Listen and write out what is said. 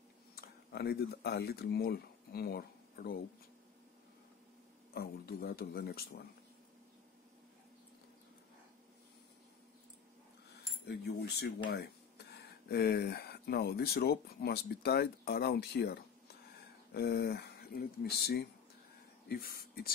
I needed a little more rope. I will do that on the next one. You will see why. Now this rope must be tied around here. Let me see if it's